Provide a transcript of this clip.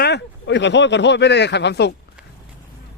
โอ้ยขอโทษขอโทษไม่ได้ขัดความสุข